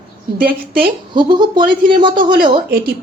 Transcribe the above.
দেখতে হুবহু পলিথিনের মতো হলেও এটি